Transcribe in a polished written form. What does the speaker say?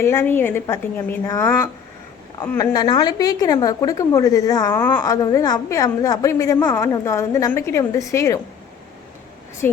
எல்லாமே வந்து பார்த்திங்க அப்படின்னா 4 பேருக்கு நம்ம கொடுக்கும் பொழுது தான் அது வந்து அப்படியே வந்து அபரிமிதமாக அது வந்து நம்மக்கிட்டே வந்து சேரும்.